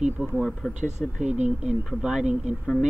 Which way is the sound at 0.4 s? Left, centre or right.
Centre.